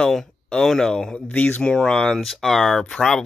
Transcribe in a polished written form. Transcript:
Oh no, these morons are probably